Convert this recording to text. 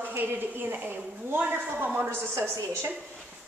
Located in a wonderful homeowners association.